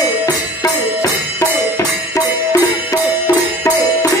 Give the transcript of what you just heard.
(no speech)